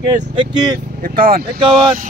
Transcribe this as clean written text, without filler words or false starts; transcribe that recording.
21, 51, 51.